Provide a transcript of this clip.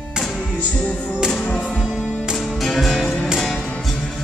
A spoonful of coffee.